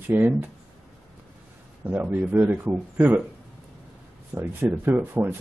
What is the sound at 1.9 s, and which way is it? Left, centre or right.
Speech, right.